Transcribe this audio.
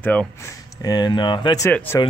Though. And that's it. So.